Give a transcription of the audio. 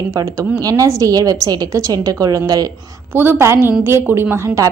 பயன்படுத்தும் NSDL வெப்சைட்டுக்கு சென்று கொள்ளுங்கள். புது பேன் இந்திய குடிமகன்.